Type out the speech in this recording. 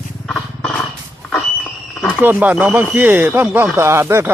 ชุมชนบ้านหนองบางขี้ทำความสะอาดด้วยครับ